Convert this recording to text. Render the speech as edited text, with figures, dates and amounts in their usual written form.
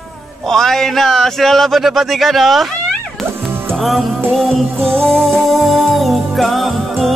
Ay na, sila la pa dapat ikan, oh. Kampungku, kampung.